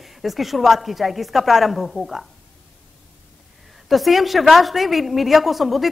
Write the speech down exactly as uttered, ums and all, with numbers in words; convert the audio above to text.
इसकी शुरुआत की जाएगी, इसका प्रारंभ होगा। तो सीएम शिवराज ने मीडिया को संबोधित।